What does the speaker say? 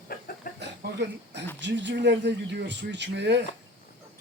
Bakın civcivler de gidiyor su içmeye.